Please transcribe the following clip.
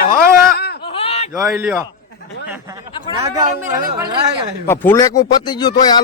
જોઈ લ્યો, ફુલેકું પતી ગયું તોય.